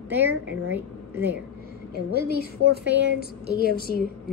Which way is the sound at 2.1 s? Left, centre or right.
Left.